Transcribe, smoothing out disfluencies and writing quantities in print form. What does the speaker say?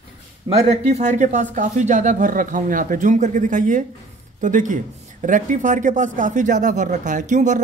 मैं रेक्टिफायर के पास काफ़ी ज़्यादा भर रखा हूँ, यहाँ पे जूम करके दिखाइए तो देखिए रेक्टिफायर के पास काफ़ी ज़्यादा भर रखा है। क्यों भर